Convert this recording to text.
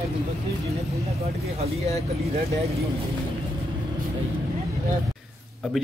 बस जिन्हें थोड़ा काट के खाली है कली रेड है। अभी।